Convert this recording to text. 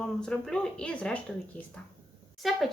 Зроблю і з рештою тіста. Все.